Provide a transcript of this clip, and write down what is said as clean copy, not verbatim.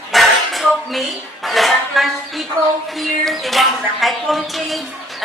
He told me the Bangladesh people here, they want the high quality.